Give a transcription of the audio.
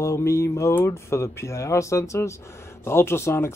Me mode for the PIR sensors, the ultrasonic